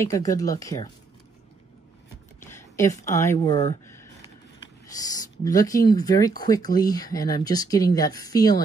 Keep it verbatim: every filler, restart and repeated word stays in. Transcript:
Take a good look here. If I were looking very quickly and I'm just getting that feeling.